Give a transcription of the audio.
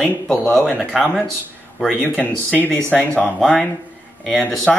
Link below in the comments where you can see these things online and decide.